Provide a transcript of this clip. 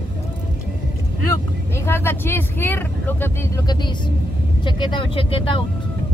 Look, it has the cheese here. Look at this, look at this. Check it out, check it out.